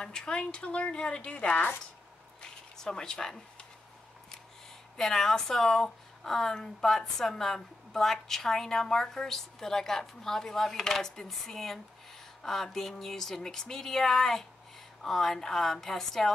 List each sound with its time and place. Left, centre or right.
0.0 s a woman's voice: centre; by 1.7 s left
2.8 s a woman's voice: centre
4.9 s a woman's voice: centre